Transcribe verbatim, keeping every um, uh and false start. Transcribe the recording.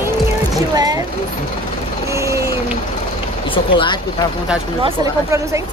De leve. E... E chocolate, que eu tava com vontade de comer chocolate. Nossa, Ele comprou duzentos.